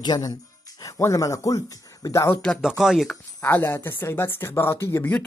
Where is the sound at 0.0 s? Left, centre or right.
Left.